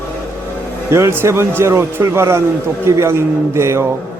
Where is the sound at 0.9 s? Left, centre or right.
Right.